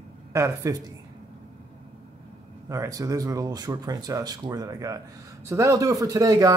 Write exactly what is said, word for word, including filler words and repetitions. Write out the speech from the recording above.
Out of fifty. All right, so those were the little short prints out of score that I got. So that'll do it for today, guys.